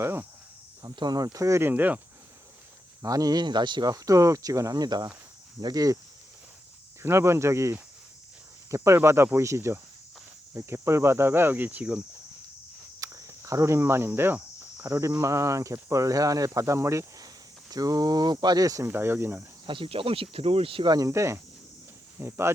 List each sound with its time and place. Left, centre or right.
0.0 s cricket: right
0.8 s speech: right
1.6 s speech: right
3.0 s speech: right
7.0 s speech: right
13.0 s speech: right
14.9 s speech: right
16.6 s speech: right
17.7 s speech: right
18.9 s speech: right
20.8 s speech: right
21.1 s speech: right